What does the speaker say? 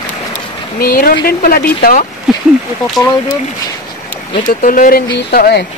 Meron din pala dito. Itutuloy din. May tutuloy rin dito eh.